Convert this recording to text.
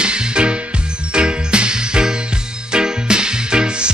(no speech)